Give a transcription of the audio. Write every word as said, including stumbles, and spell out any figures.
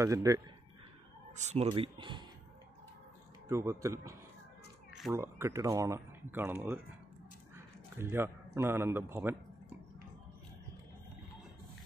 രാജന്റെ സ്മൃതി രൂപത്തിൽ ഉള്ള കെട്ടിടമാണ് ഈ കാണുന്നത്, കല്യാണാനന്ദ ഭവൻ.